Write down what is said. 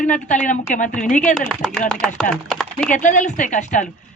తలిగిన ముఖ్యమంత్రి, నీకేం తెలుస్తాయి ఇవన్నీ కష్టాలు? నీకు ఎట్లా తెలుస్తాయి కష్టాలు?